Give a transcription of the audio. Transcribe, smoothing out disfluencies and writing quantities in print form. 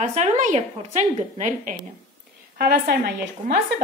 Հավասարումը և փորձենք գտնել n-ը։ Հավասարման երկու մասը։